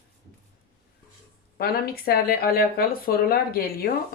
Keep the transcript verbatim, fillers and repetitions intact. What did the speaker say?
Bana mikserle alakalı sorular geliyor.